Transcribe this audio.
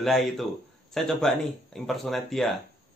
Itu. Saya coba nih impersonate dia.